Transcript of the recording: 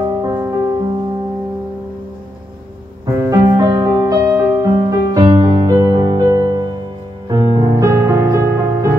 (no speech)